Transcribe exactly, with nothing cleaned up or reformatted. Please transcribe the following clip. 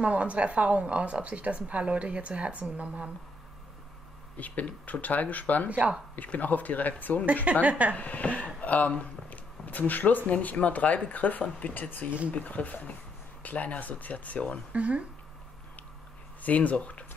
Mal unsere Erfahrungen aus, ob sich das ein paar Leute hier zu Herzen genommen haben. Ich bin total gespannt. Ich auch. Ich bin auch auf die Reaktion gespannt. ähm, zum Schluss nenne ich immer drei Begriffe und bitte zu jedem Begriff eine kleine Assoziation. Mhm. Sehnsucht.